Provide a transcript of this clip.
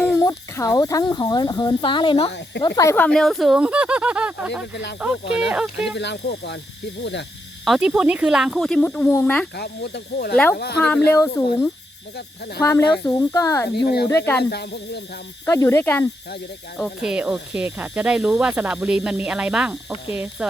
มุดเขาทั้งเหินฟ้าเลยเนาะรถไฟความเร็วสูง อันนี้มันเป็นรางคู่ก่อนนะ โอเค อันนี้เป็นรางคู่ก่อนที่พูดนะ อ๋อที่พูดนี่คือรางคู่ที่มุดอุโมงค์นะ ครับมุดทั้งคู่ แล้วความเร็วสูง มันก็ขนาน ความเร็วสูงก็อยู่ด้วยกัน เริ่มทำพวกเริ่มทำ ก็อยู่ด้วยกัน ถ้าอยู่ด้วยกัน โอเคโอเคค่ะ จะได้รู้ว่าสระบุรีมันมีอะไรบ้าง โอเคส